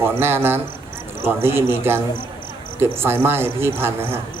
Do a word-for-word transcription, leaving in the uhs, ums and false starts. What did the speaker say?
ก่อนหน้านั้นก่อนที่จะมีการ เกิดไฟไหม้พิพิธภัณฑ์นะฮะ